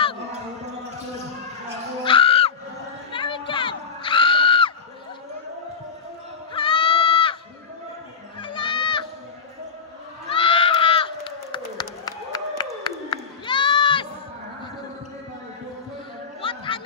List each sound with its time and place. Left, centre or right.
2.0 s a sound: centre
6.5 s goat: centre
8.4 s crowd: centre
10.3 s crowd: centre
13.1 s goat: centre
16.3 s music: centre